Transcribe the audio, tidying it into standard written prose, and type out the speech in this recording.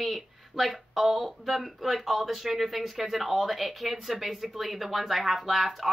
Meet like all the Stranger Things kids and all the It kids. So basically the ones I have left